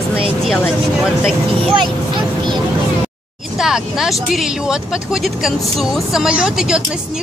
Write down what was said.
Делать вот такие. Итак, наш перелет подходит к концу. Самолет идет на снег.